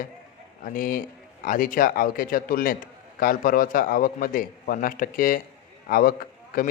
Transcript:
आणि आधीच्या आवकेच्या तुलनेत काल परवाचा आवकमध्ये 50% आवक कमी.